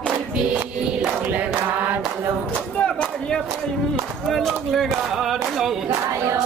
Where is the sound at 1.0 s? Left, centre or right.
Right.